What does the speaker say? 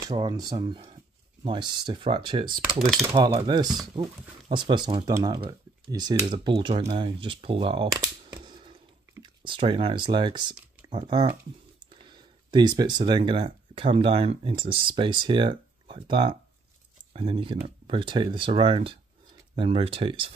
On some nice stiff ratchets. Pull this apart like this. Oh, that's the first time I've done that, but you see there's a ball joint there. You just pull that off. Straighten out his legs like that. These bits are then going to come down into the space here like that. And then you can rotate this around, then rotate his